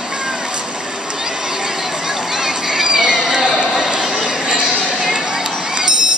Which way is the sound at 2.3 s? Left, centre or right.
Centre.